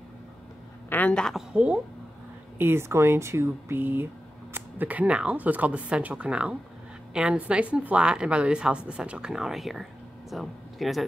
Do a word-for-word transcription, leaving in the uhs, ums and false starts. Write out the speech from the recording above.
And that hole is going to be the canal. So it's called the Central Canal. And it's nice and flat. And by the way, this house is the Central Canal right here. So you know,